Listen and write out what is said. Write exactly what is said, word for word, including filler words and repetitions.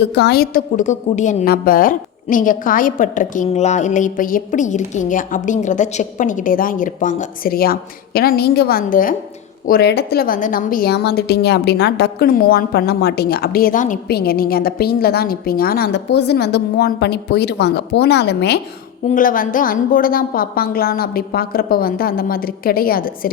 காயத்தை கொடுக்கக்கூடிய நபர் நீங்கள் காயப்பட்டிருக்கீங்களா, இல்லை இப்போ எப்படி இருக்கீங்க அப்படிங்கிறத செக் பண்ணிக்கிட்டே தான் இருப்பாங்க. சரியா? ஏன்னா நீங்கள் வந்து ஒரு இடத்துல வந்து நம்பி ஏமாந்துட்டீங்க அப்படின்னா டக்குன்னு மூவ் ஆன் பண்ண மாட்டீங்க, அப்படியே தான் நிற்பீங்க. நீங்கள் அந்த பெயினில் தான் நிற்பீங்க. ஆனால் அந்த பர்சன் வந்து மூவ் ஆன் பண்ணி போயிடுவாங்க. போனாலுமே உங்களை வந்து அன்போடு தான் பார்ப்பாங்களான்னு அப்படி பார்க்குறப்ப வந்து அந்த மாதிரி கிடையாது. சரி.